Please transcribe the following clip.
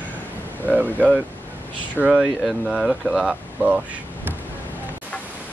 There we go. Straight in there, look at that, bosh.